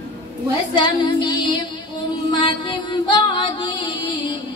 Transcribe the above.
وسمي أمة بعدي.